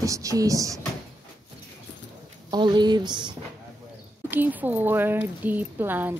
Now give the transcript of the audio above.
Cheese, olives. Looking for the plant.